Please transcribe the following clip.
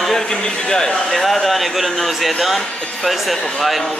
من البداية. لهذا أنا أقول انه زيدان تفلسف بهاي المباراة.